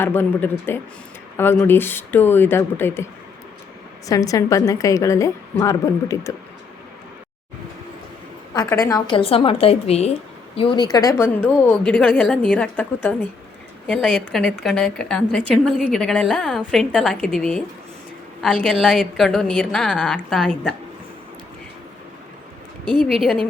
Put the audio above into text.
ಬಂದ್ಬಿಟ್ಟಿರುತ್ತೆ. ಅವಾಗ ನೋಡಿ ಎಷ್ಟು ಇದಾಗ್ಬಿಟ್ಟೈತೆ, ಸಣ್ಣ ಸಣ್ಣ ಬದನೆಕಾಯಿಗಳಲ್ಲೇ ಮಾರು ಬಂದ್ಬಿಟ್ಟಿತ್ತು. ಆ ಕಡೆ ನಾವು ಕೆಲಸ ಮಾಡ್ತಾಯಿದ್ವಿ, ಇವನು ಈ ಕಡೆ ಬಂದು ಗಿಡಗಳಿಗೆಲ್ಲ ನೀರು ಹಾಕ್ತಾ ಕೂತವನೆ. ಎಲ್ಲ ಎತ್ಕೊಂಡು ಎತ್ಕೊಂಡು, ಅಂದರೆ ಚೆಂಡ್ಮಲ್ಲಿಗೆ ಗಿಡಗಳೆಲ್ಲ ಫ್ರಂಟಲ್ಲಿ ಹಾಕಿದ್ದೀವಿ, ಅಲ್ಲಿಗೆಲ್ಲ ಎತ್ಕೊಂಡು ನೀರನ್ನ ಹಾಕ್ತಾ ಇದ್ದ. ಈ ವಿಡಿಯೋ ನಿಮ್ಗೆ.